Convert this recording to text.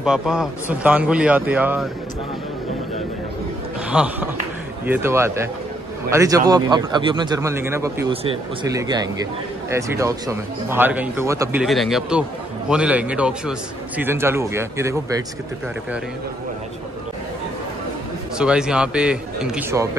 पापा सुल्तान को ले आते यार। हाँ ये तो बात है। अरे जब वो अभी अपना जर्मन लेंगे ना पप्पी, उसे लेके आएंगे ऐसी डॉग शो में। बाहर कहीं पे हुआ तब भी लेके जाएंगे। अब तो होने लगेंगे dog shows, season चालू हो गया है। ये देखो बेड्स कितने प्यारे प्यारे हैं। सो गाइस यहाँ पे इनकी शॉप।